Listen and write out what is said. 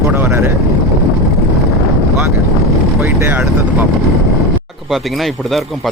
கூட வராரு. வாங்க போயிட்டு அடுத்தது பார்ப்போம். பார்த்தீங்கன்னா இப்படி தான் இருக்கும்.